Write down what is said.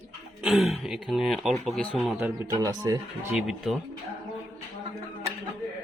এখানে অল্প কিছু মাদার বিটল আছে জীবিত।